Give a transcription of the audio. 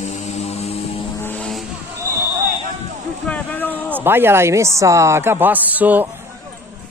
Sbaglia la rimessa Capasso.